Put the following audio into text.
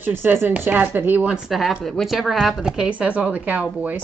Richard says in chat that he wants the half of it, whichever half of the case has all the cowboys.